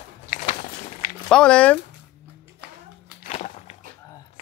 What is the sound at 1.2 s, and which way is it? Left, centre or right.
Speech, centre.